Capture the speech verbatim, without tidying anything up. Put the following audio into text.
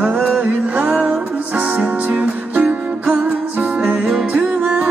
Her love's sent to you 'cause you failed to.